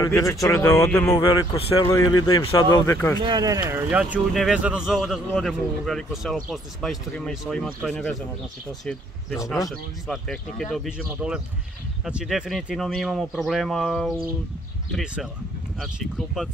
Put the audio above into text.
Direktore, da odemo u Veliko Selo ili da im sad ovde kažete? Ne, ja ću nevezano za ovo da odem u Veliko Selo posle s majstorima i s ovima, to je nevezano, znači to si je već naša stvar tehnike da obiđemo dole. Znači definitivno mi imamo problema u tri sela, znači Krupac,